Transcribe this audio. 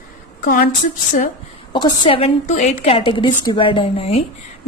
Concepts ఒక 7 to 8 categories divide అయినాయి.